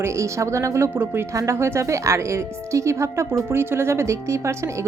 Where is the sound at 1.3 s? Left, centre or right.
Right.